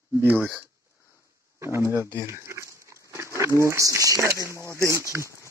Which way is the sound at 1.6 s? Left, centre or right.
Right.